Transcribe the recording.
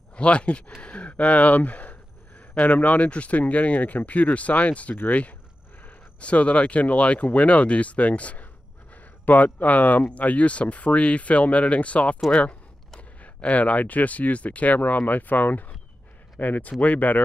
Like, and I'm not interested in getting a computer science degree so that I can like winnow these things. But I use some free film editing software, and I just use the camera on my phone, and it's way better.